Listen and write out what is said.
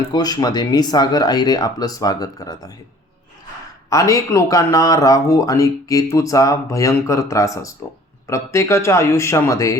कोशमध्ये मी सागर आहिरे आपलं स्वागत करत आहे. अनेक लोकांना राहू आणि केतूचा भयंकर त्रास असतो. प्रत्येकाच्या आयुष्यामध्ये.